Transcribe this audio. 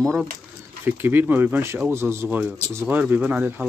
المرض في الكبير ما بيبانش قوي زي الصغير، الصغير بيبان عليه الحالة.